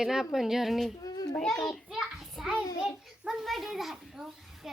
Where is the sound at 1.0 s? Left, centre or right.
Left.